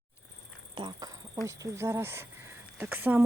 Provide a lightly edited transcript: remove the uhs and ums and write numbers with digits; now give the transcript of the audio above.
Так, ось тут зараз так само.